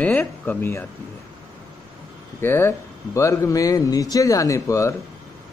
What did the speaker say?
में कमी आती है। ठीक है, वर्ग में नीचे जाने पर।